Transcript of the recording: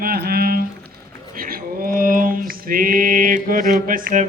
ನಮಃ. ಓಂ ಶ್ರೀ ಗುರು ಬಸವ.